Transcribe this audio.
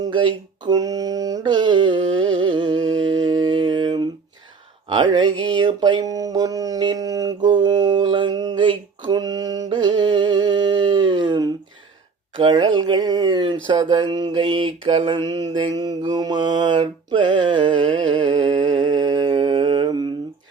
கொண்டு அழகிய பைம்பொன்னின் கோலங்கை கொண்டு கழல்கள் சதங்கை கலந்தெங்குமார்ப்ப.